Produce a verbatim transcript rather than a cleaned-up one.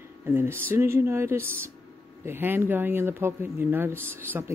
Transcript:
And then as soon as you notice their hand going in the pocket and you notice something